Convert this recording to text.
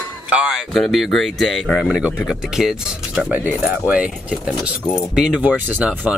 All right, gonna be a great day. All right, I'm gonna go pick up the kids, start my day that way, take them to school. Being divorced is not fun.